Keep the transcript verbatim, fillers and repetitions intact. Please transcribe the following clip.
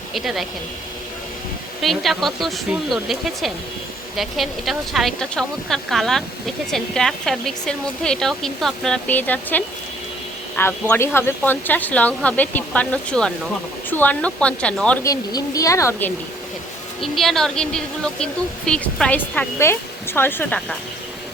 এটা দেখেন প্রিন্টটা কত সুন্দর, দেখেছেন? দেখেন এটা হচ্ছে আরেকটা চমৎকার কালার, দেখেছেন? ক্র্যাফট ফ্যাব্রিক্সের মধ্যে এটাও কিন্তু আপনারা পেয়ে যাচ্ছেন। আর বডি হবে পঞ্চাশ, লং হবে তিপ্পান্ন, চুয়ান্ন, চুয়ান্ন পঞ্চান্ন। Organdie, Indian organdie. Indian অর্গেন্ডিগুলো কিন্তু ফিক্সড প্রাইস থাকবে ছয়শো টাকা।